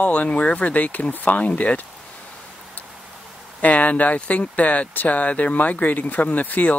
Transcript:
Pollen wherever they can find it. And I think that they're migrating from the field.